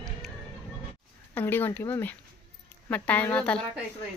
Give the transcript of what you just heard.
ಅಂಗಡಿಗೆ ಹೊಂಟಿ ಮಮ್ಮಿ, ಮತ್ತು ಟೈಮ್ ಆತಲ್ಲ.